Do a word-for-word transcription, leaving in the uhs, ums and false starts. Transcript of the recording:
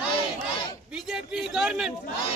B J P government.